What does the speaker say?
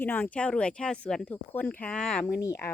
พี่น้องชาวรั้วชาวสวนทุกคนค่ะ มื้อนี้เอ